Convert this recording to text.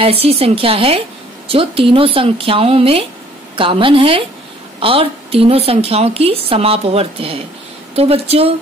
ऐसी संख्या है जो तीनों संख्याओं में कॉमन है और तीनों संख्याओं की समापवर्त्य है। तो बच्चों,